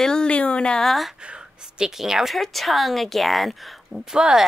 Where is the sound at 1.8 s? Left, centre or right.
Centre.